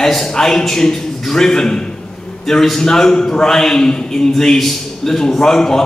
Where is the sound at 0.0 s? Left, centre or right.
Centre.